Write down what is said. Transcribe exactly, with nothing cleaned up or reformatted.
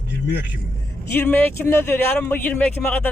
yirmi Ekim. yirmi Ekim'de diyor. Yarın bu yirmi Ekim'e kadar.